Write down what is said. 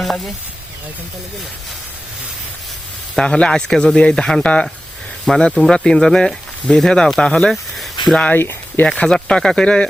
লাগে। তাহলে আজকে যদি এই ধানটা মানে তোমরা তিনজনে বেঁধে দাও, তাহলে প্রায় 1000 টাকা করে।